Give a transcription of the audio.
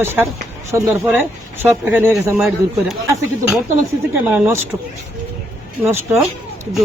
সন্ধ্যার পরে সব টাকা নিয়ে গেছে মায়ের দূর করে আছে। কিন্তু বর্তমান সিসি ক্যামেরা নষ্ট নষ্ট কিন্তু।